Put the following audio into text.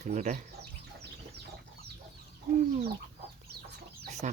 ขึ้นแล้วเด้อ ซั